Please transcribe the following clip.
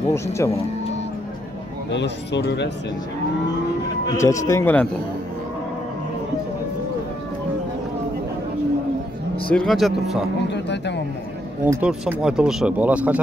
Bo'lishuncha buni? Bo'lish so'raverasiz endi. Necha chiqdi eng balanti? Sigir qancha turibsan? 14 aytaman. 14 so'm aytilishi. Bolasi qachon?